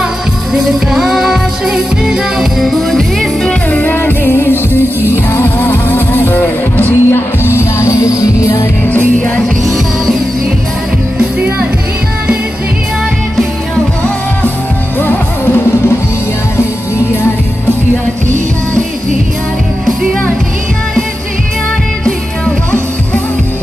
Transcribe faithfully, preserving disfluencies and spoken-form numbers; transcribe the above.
दिल का शिकना खुद से मैंने इश्क किया। जिया जिया रे जिया रे जिया जिया रे जिया रे जिया जिया रे जिया रे जिया ओ ओ जिया रे जिया रे जिया जिया रे जिया रे जिया जिया रे जिया रे जिया ओ।